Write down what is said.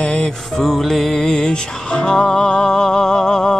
Foolish heart.